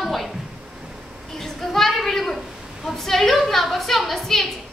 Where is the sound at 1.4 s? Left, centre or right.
Centre.